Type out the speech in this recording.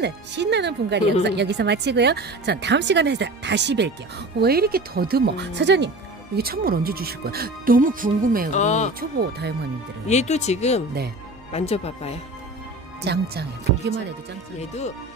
신나는 분갈이 영상 여기서 마치고요. 전 다음 시간에 다시 뵐게요. 왜 이렇게 더듬어? 사장님, 이게 선물 언제 주실 거예요? 너무 궁금해요. 우리 초보 다육마님들은. 얘도 지금 네. 만져봐봐요. 짱짱해. 보기만 해도 짱짱해. 얘도.